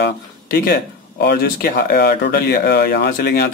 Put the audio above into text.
ठीक है। और जो इसके टोटल यहाँ से लेकर यहाँ।